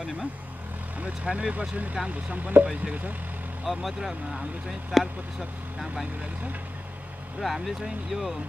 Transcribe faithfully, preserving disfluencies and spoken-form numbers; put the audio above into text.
गर्नेमा हाम्रो छयानब्बे पर्सेन्ट काम सम्पन्न भइसकेको छ। अब मात्र हाम्रो चाहिँ चार प्रतिशत काम बाँकी रहेको छ र हामीले चाहिँ यो।